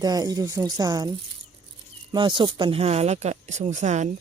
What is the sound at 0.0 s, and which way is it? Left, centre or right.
Speech, centre.